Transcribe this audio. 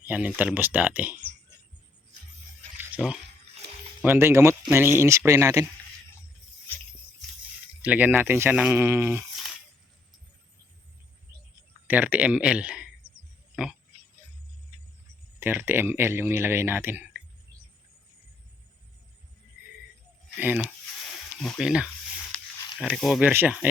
Yan yung talbos dati. So, maganda yung gamot na ini-spray natin. Ilagyan natin siya ng 30 ml. No? 30 ml yung nilagay natin. Ayan o. Okay na. Recover siya.